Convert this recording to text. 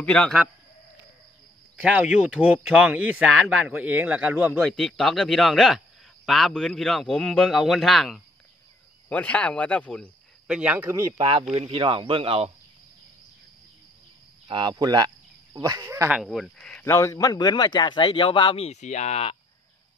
พี่น้องครับ ชาวยูทูบช่องอีสานบ้านข้อยเอง แล้วก็ร่วมด้วยติ๊กต็อกเด้อพี่น้องเด้อ ปลาบืนพี่น้องผม เบิ่งเอาหนทาง หนทางมาแต่พุ่น เป็นหยังคือมีปลาบืนพี่น้อง เบิ่งเอา พุ่นละ ว่าทางพุ่น เรามันบืนมาจากไส เดี๋ยวบ่าวมีสิ